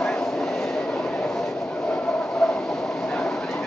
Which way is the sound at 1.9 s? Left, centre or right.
Centre.